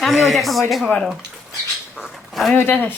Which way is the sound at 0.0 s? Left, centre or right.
Centre.